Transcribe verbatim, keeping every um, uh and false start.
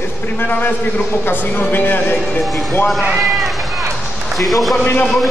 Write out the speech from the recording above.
Es primera vez que Grupo Casinos viene de, de Tijuana. Si no son.